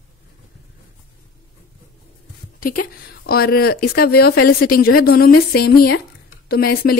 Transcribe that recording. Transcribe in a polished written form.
ठीक है, और इसका way of eliciting जो है दोनों में सेम ही है, तो मैं इसमें।